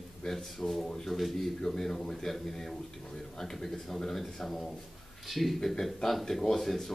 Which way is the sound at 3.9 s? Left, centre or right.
Centre.